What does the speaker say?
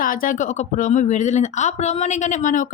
తాజాగా ఒక ప్రోమో విడుదలైంది. ఆ ప్రోమోని కానీ మనం ఒక